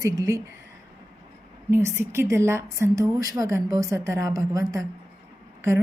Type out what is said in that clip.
ಸಿಗಲಿ, ನೀವು ಸಿಕ್ಕಿದ್ದೆಲ್ಲ ಸಂತೋಷವಾಗಿ ಅನುಭವಿಸೋ ಥರ ಭಗವಂತ ಕರುಣೆ.